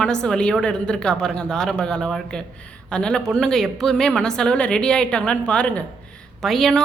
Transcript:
மனசு வலியோடு இருந்திருக்கா பாருங்கள் அந்த ஆரம்ப கால வாழ்க்கை. அதனால் பொண்ணுங்க எப்பவுமே மனசளவில் ரெடி ஆகிட்டாங்களான்னு பாருங்கள். பையனும்.